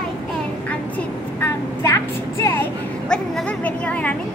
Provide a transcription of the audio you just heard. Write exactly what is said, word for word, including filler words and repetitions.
And I'm, to, I'm back today with another video, and I'm in